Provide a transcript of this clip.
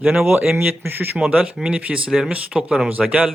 Lenovo M73 model mini PC'lerimiz stoklarımıza geldi.